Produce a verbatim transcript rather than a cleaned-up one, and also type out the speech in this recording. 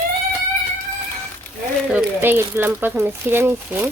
তো প্যাকেটগুলো আমি প্রথমে ছিঁড়ে নিছি।